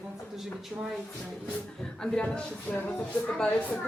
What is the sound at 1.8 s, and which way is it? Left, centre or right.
A woman's voice, centre.